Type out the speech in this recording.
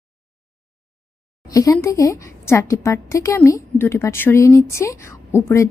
এখান থেকে চারটি পার্ট থেকে আমি দুটি পার্ট সরিয়ে নিচ্ছি। উপরে।